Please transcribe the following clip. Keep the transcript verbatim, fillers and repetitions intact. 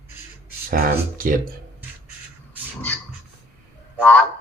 สามเจ็ด สาม